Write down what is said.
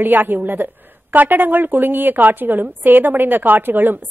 வெளியாகியுள்ளது. கட்டடங்கள் குலுங்கிய காட்சிகளும் சேதமடைந்த காட்சிகளும்.